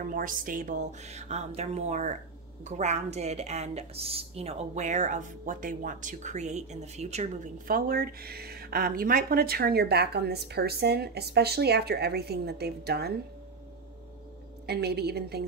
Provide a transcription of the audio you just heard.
More stable. They're more grounded and, you know, aware of what they want to create in the future moving forward. You might want to turn your back on this person, especially after everything that they've done and maybe even things